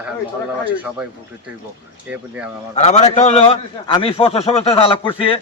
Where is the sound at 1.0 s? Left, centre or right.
Centre.